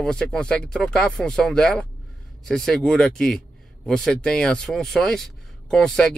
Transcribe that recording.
Você consegue trocar a função dela. Você segura aqui, você tem as funções, consegue.